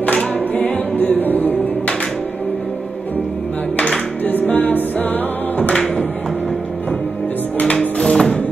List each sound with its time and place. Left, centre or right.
0.2 s music: left
4.2 s music: left
8.0 s music: left